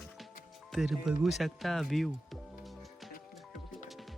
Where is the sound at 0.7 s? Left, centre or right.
Centre.